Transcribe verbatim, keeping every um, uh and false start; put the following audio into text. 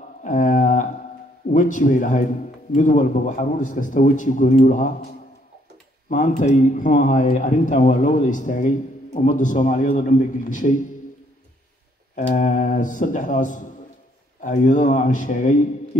Weji bay lahayd mid walba, wax aruuris kasta weji gooniyuu lahaa. Maantay muxuu ahaaye arrintan waa loo wada istaagay, ummadda Soomaaliyeed oo dhan bay gelgishay. Saddexdaas hay-adada aan sheegay.